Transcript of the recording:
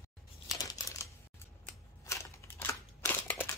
(no speech)